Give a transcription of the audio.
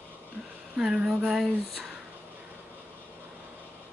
I don't know, guys.